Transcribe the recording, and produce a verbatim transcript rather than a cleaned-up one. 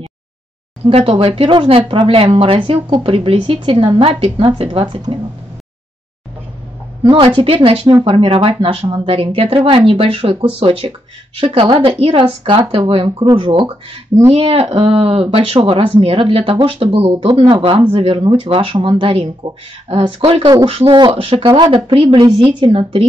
Готовое пирожное отправляем в морозилку приблизительно на пятнадцать-двадцать минут. Ну а теперь начнем формировать наши мандаринки. Отрываем небольшой кусочек шоколада и раскатываем кружок не, э, большого размера, для того, чтобы было удобно вам завернуть вашу мандаринку. Э, сколько ушло шоколада? Приблизительно три.